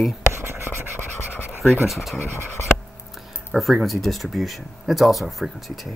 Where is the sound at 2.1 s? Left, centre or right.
Left.